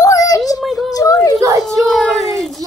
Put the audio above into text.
Oh my God, George! You got George!